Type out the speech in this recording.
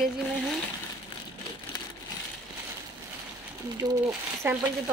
जी में है जो सैंपल के।